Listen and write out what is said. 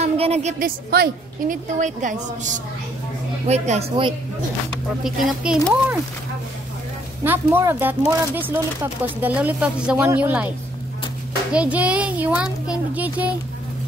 I'm gonna get this. Hoy, you need to wait, guys. Shh. Wait, guys, wait. We're picking up, okay, more. Not more of that, more of this lollipop, because the lollipop is the one you like. JJ, you want candy, JJ?